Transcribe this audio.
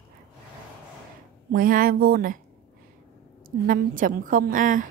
12V này, 5.0A.